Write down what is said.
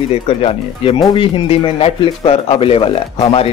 देखकर जानिए। ये मूवी हिंदी में नेटफ्लिक्स पर अवेलेबल है। हमारी।